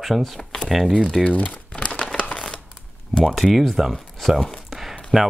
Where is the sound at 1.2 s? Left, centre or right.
Left.